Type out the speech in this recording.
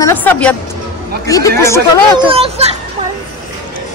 أنا لابسه أبيض. إيدك والشوكولاته.